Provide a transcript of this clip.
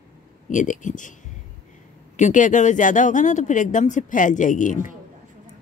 ये देखें जी, क्योंकि अगर वो ज़्यादा होगा ना तो फिर एकदम से फैल जाएगी इंक।